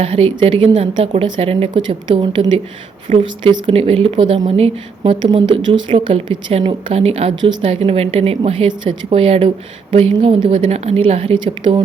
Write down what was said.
లహరి జరిగిందంతా కూడా శరణ్యకు చెప్తూ ఉంటుంది. ప్రూఫ్స్ తీసుకుని వెళ్ళిపోదామని మత్తుమందు జ్యూస్లో కల్పించాను, కానీ ఆ జ్యూస్ తాగిన వెంటనే మహేష్ చచ్చిపోయాడు, భయంగా ఉంది వదిన అని లహరి చెప్తూ.